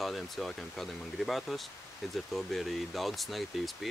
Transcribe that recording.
Tādiem cilvēkiem, kādiem man gribētos. Līdz ar to bija arī daudz negatīvas.